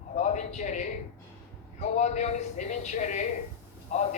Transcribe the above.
ఆరాధించారే, యెహోవా దేవుని సేవించారే. ఆ.